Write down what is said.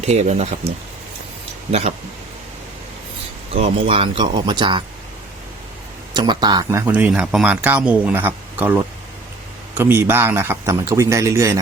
เทพแล้วนะครับเนี่ย นะครับ ก็เมื่อวานก็ออกมาจาก จังหวัดตากนะคุณนุ้ยนะครับ ประมาณ9โมงนะครับ ก็รถ ก็มีบ้างนะครับ แต่มันก็วิ่งได้เรื่อยๆนะ